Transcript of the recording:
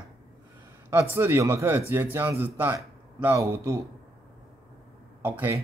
那这里我们可以直接这样子带绕弧度，OK。